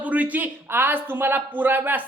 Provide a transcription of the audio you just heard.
पूर्वीची आज तुम्हाला पुराव्या.